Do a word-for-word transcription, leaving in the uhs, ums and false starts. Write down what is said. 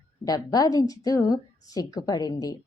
డబ్బా దించుతూ సిగ్గుపడింది.